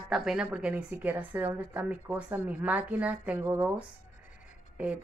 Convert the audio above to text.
Esta pena porque ni siquiera sé dónde están mis cosas, mis máquinas, tengo dos.